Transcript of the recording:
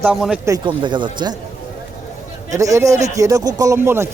দাম অনেকটাই কম দেখা যাচ্ছে। এটা এটা এটা কি? এটা খুব কলম্বো নাকি?